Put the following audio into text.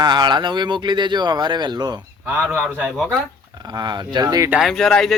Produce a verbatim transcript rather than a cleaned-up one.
હા, સાડા નવે મોકલી દેજો સવારે વહેલો. સારું સારું સાહેબ, હો કા. હા, જલ્દી ટાઈમસર આવી.